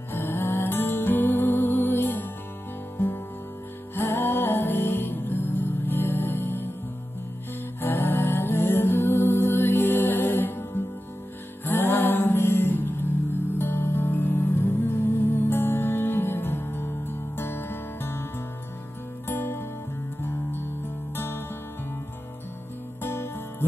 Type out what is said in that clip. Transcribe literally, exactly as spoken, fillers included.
Hallelujah. Hallelujah. Hallelujah. Hallelujah.